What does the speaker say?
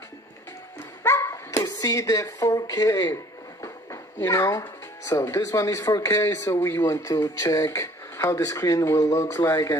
To see the 4K, you know? So this one is 4K, so we want to check how the screen will look like.